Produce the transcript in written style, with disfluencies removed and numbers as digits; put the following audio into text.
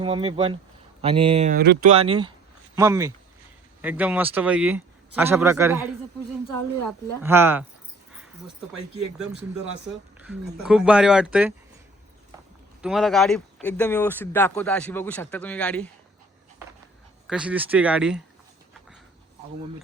Mummy पण आणि ऋतू आणि मम्मी एकदम मस्तपैकी अशा प्रकारे. गाडीचं पूजन चालू आहे आपल्या. हा. मस्त पैकी एकदम सुंदर असं. खूप भारी वाटतंय. तुम्हाला गाडी एकदम व्यवस्थित दाखवतो. अशी बघू शकता तुम्ही गाडी कशी दिसते गाडी. अगो मम्मी.